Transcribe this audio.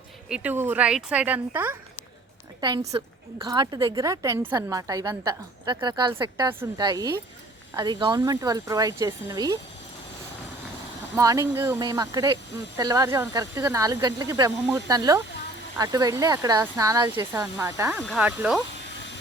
ఇటు right side అంతా tents, ghat దగ్గర టెంట్స్ అన్నమాట. ఇవంతా రకరకాల సెక్టార్స్ ఉంటాయి. అది గవర్నమెంట్ వాళ్ళు ప్రొవైడ్ చేసినవి. మార్నింగ్ మేము అక్కడే తెల్లవారుజామున కరెక్ట్గా 4 గంటలకి బ్రహ్మముహూర్తంలో అటు వెళ్ళి అక్కడ స్నానాలు చేసామన్నమాట ఘాట్లో.